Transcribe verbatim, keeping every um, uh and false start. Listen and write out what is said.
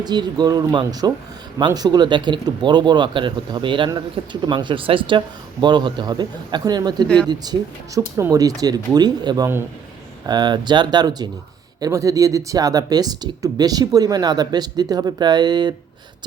কেজির গরুর মাংস। মাংসগুলো দেখেন একটু বড় বড় আকারের হতে হবে। এই রান্নাটার ক্ষেত্রে একটু মাংসের সাইজটা বড় হতে হবে। এখন এর মধ্যে দিয়ে দিচ্ছি শুকনো মরিচের গুঁড়ি এবং যার দারুচিনি। এর মধ্যে দিয়ে দিচ্ছি আদা পেস্ট। একটু বেশি পরিমাণে আদা পেস্ট দিতে হবে, প্রায়।